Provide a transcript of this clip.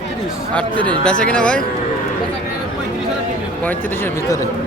38। বেচা কিনা ভাই? 35-এর ভিতরে।